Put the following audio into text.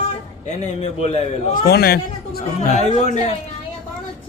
એને મેં બોલાવેલો. કોને? હમણાં આવ્યો ને.